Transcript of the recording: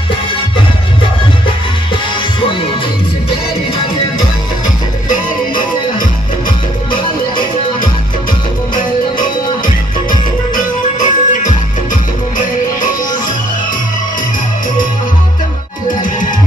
(no speech)